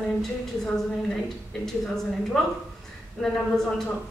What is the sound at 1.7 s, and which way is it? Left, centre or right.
A woman's voice, centre.